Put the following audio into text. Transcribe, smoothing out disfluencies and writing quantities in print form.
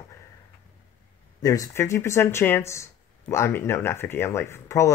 There's a 50% chance. I mean, no, not 50. I'm like probably